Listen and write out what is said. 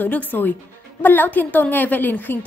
Được rồi. Bất Lão Thiên Tôn nghe vậy liền khinh.